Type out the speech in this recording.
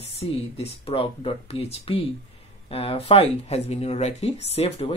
See, this proc.php file has been rightly saved over.